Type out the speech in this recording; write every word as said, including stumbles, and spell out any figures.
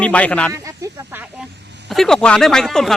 มีใบขนาด อาทิตย์กว่าๆเอง อาทิตย์กว่าๆได้ใบต้นข